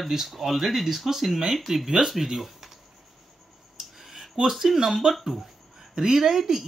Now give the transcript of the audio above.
Already discussed in my previous video. Question number 2. Rewrite.